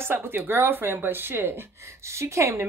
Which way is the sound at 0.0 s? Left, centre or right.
Right.